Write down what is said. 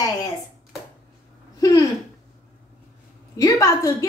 Ass. You're about to get.